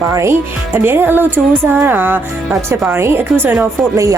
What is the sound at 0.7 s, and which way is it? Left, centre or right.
A woman's voice, right.